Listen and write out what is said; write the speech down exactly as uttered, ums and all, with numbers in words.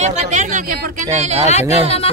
Paterna, que por qué nadie le da ah, señor.